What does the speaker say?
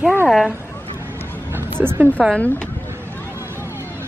Yeah, so it's been fun.